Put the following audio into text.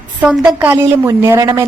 സ്വന്തം കാലിൽ മുന്നേറണമെന്ന.